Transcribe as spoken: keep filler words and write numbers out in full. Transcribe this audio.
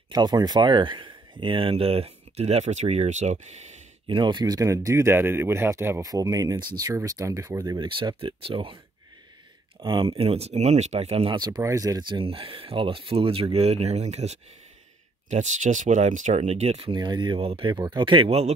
California Fire, and uh, did that for three years. So, you know, if he was gonna do that, it, it would have to have a full maintenance and service done before they would accept it. So, um, and it's, in one respect, I'm not surprised that it's in, all the fluids are good and everything, 'cause that's just what I'm starting to get from the idea of all the paperwork. Okay, well, look.